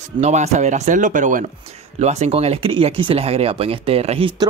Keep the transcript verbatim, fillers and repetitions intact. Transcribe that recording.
No van a saber hacerlo, pero bueno, lo hacen con el script y aquí se les agrega, pues, en este registro.